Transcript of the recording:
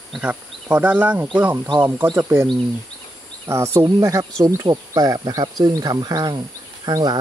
นะครับพอด้านล่างของกล้วยหอมทองก็จะเป็น ซุ้มนะครับซุ้มถั่วแปบนะครับซึ่งทำห้างร้าน